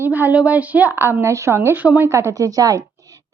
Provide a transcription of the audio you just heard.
ভালোবাসে, আপনার সঙ্গে সময় কাটাতে চায়।